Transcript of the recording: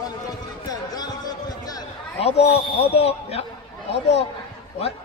All ball, all ball, yeah, all ball. What?